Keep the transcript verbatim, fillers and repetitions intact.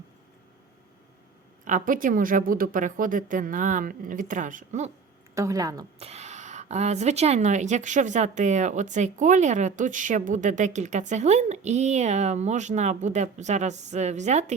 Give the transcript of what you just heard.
А потім уже буду переходити на вітраж. Ну, то гляну. Звичайно, якщо взяти оцей колір, тут ще буде декілька цеглин, і можна буде зараз взяти.